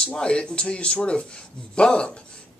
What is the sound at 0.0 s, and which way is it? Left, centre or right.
Speech, left.